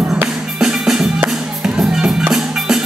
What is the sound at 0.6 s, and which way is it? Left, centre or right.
Music, centre.